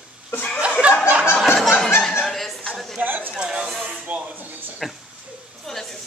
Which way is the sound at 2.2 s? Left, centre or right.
Centre.